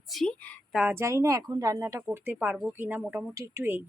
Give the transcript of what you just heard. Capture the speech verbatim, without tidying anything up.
তা জানি না এখন রান্নাটা করতে পারবো কি না, মোটামুটি একটু এগিয়ে।